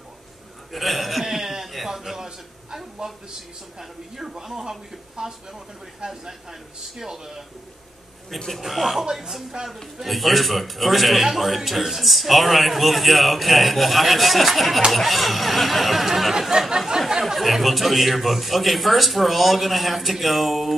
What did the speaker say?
And Father Bill, I said, I would love to see some kind of a yearbook. I don't know how we could possibly, I don't know if anybody has that kind of skill to collate some kind of a thing. A yearbook. Okay. Our interns. All right. Well, yeah, okay. We'll hire 6 people. And we'll do a yearbook. Okay, first we're all going to have to go.